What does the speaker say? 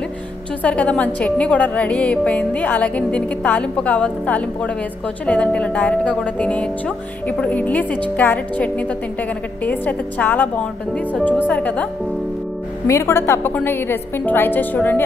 చూసారు కదా, మన చట్నీ కూడా రెడీ అయిపోయింది. అలాగే దీనికి తాలింపు కావాలంటే తాలింపు కూడా వేసుకోవచ్చు, లేదంటే ఇలా డైరెక్ట్గా కూడా తినేయచ్చు. ఇప్పుడు ఇడ్లీస్ ఇచ్చి క్యారెట్ చట్నీతో తింటే కనుక టేస్ట్ అయితే చాలా బాగుంటుంది. సో చూసారు కదా, మీరు కూడా తప్పకుండా ఈ రెసిపీని ట్రై చేసి చూడండి.